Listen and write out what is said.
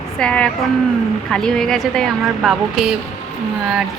Sir এখন খালি হয়ে গেছে, তাই আমার বাবুকে আর কি।